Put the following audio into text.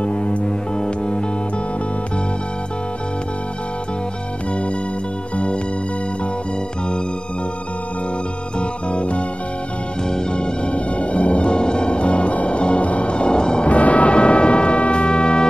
(no speech)